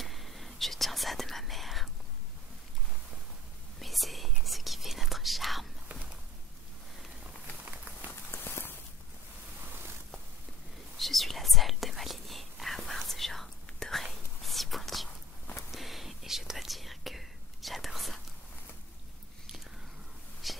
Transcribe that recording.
Je tiens ça de ma mère. Mais c'est ce qui fait notre charme. Je suis la seule de ma lignée à avoir ce genre d'oreilles si pointues. Et je dois dire que j'adore ça.